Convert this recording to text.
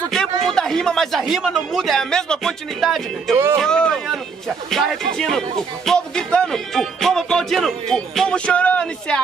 O tempo muda a rima, mas a rima não muda, é a mesma continuidade. Eu sempre ganhando, tá repetindo, o povo gritando, o povo aplaudindo, o povo chorando. E CH.